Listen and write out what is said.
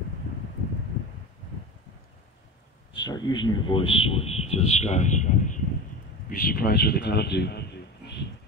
Start using your voice to the sky. Be surprised what the clouds do.